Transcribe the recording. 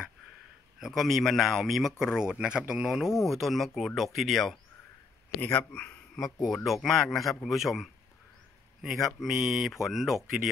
แล้วก็มีมะนาวมีมะกรูดนะครับ ตรงโน้นต้นมะกรูดดกทีเดียว นี่ครับมะกรูดดกมากนะครับ คุณผู้ชม นี่ครับมีผลดกทีเดียว